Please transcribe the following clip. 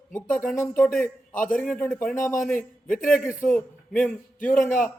ముక్త ఖండంతో ఆ జరిగినటువంటి పరిణామాన్ని వ్యతిరేకిస్తూ మేము తీవ్రంగా.